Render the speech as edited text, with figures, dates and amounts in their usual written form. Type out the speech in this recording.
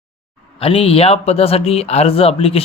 आणि या पदासाठी अर्ज अप्लिकेशन.